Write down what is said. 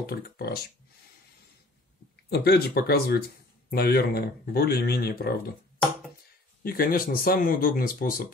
Только pH. Опять же показывает, наверное, более-менее правду. И, конечно, самый удобный способ.